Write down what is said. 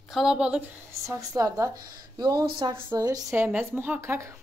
Kalabalık saksılarda yoğun saksıları sevmez. Muhakkak.